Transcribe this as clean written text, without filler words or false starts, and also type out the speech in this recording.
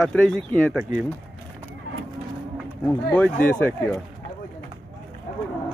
Tá 3.500 aqui, viu? Uns boi desse aqui, ó.